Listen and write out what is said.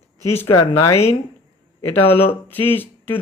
3 square 9, এটা হলো 3 two.